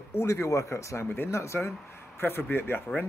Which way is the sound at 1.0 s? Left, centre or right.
Left.